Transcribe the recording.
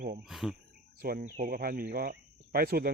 ผม ส่วนผมกับพานหมีก็ไปสุดแล้ว